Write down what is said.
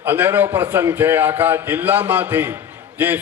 અનેરો પ્રસંગ છે. આખા જિલ્લામાંથી જે